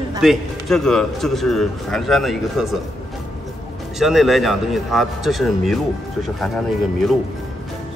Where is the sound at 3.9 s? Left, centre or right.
Centre.